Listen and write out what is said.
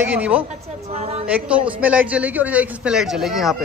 नहीं वो। अच्छा, एक तो उसमें लाइट जलेगी और एक इसमें लाइट जलेगी यहाँ पे।